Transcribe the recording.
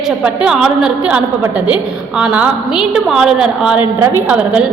நிறைவேற்றப்பட்டு ஆளுநருக்கு அனுப்பப்பட்டது. ஆனால் மீண்டும் ஆளுநர் RN Ravi அவர்கள்